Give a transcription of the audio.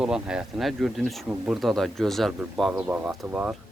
Olan həyətinə gördüyünüz kimi burada da gözəl bir bağı bağatı var.